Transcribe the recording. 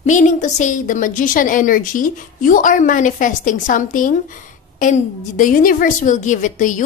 Meaning to say, the Magician energy, you are manifesting something and the universe will give it to you.